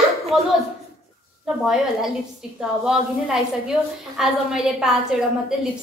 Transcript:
Close. ल भयो होला लिपस्टिक त अब अघि नै लगाइसक्यो। आज मैले 5वटा मात्रै।